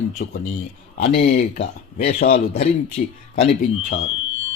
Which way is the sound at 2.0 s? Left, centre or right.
Left.